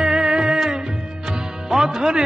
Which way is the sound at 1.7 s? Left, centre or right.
Centre.